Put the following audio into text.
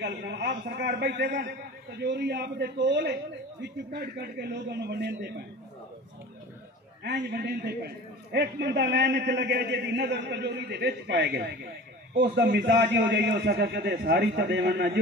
گل سنو، آپ سرکار بیٹھے سن، تجوری آپ دے کول ہے، وچوں کڈھ کڈھ کے لوکاں نوں ونڈیندے پئے، اینج ونڈیندے پئے۔ ہک بندہ لائن وچ لگیا، جیہدی نظر تجوری دے وچ پئے گئی۔ اس دا مزاج ہی ہو جائی، اس آکھیا کدے ساری چا دیون نا۔